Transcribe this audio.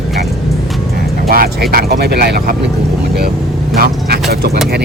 กัน แต่ว่าใช้ตังค์ก็ไม่เป็นไรหรอกครับนึกถึงผมเหมือนเดิมเนาะอ่ะเราจบกันแค่นี้